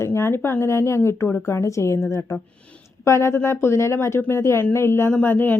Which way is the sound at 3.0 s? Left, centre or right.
Left.